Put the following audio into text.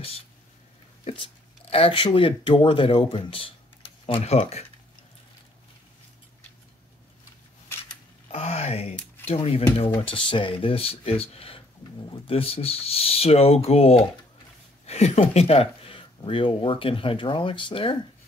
It's actually a door that opens on hook. I don't even know what to say. This is so cool. We got real working hydraulics there.